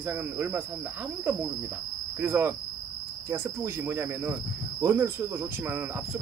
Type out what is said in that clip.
이상은 얼마 샀나 아무도 모릅니다. 그래서 제가 슬픈 것이 뭐냐면은 어느 수도 좋지만은 앞으로.